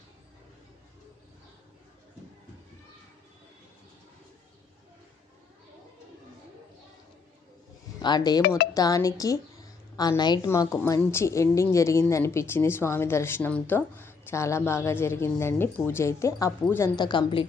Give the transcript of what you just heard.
ఆ డే మొత్తానికి ఆ నైట్ మాకు మంచి ఎండింగ్ జరిగింది అనిపించింది స్వామి దర్శనంతో. చాలా బాగా జరిగిందండి పూజ అయితే. ఆ పూజ అంతా కంప్లీట్.